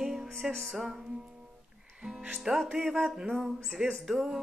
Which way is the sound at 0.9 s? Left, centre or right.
Centre.